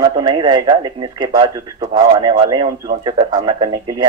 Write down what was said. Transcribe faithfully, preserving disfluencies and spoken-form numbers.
तो नहीं रहेगा, लेकिन इसके बाद जो दुष्प्रभाव आने वाले हैं उन चुनौतियों का सामना करने के लिए।